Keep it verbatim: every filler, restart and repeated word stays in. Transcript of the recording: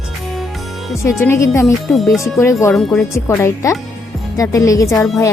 তো সেজন্য কিন্তু আমি একটু বেশি করে গরম করেছি কড়াইটা, যাতে লেগে যাওয়ার ভয়।